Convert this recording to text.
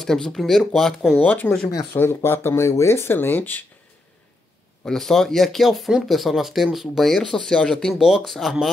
Temos o primeiro quarto com ótimas dimensões, um quarto tamanho excelente. Olha só, e aqui ao fundo, pessoal, nós temos o banheiro social, já tem box, armário.